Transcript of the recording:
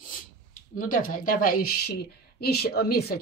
Ну давай, давай, ищи. Ищи, мисочку.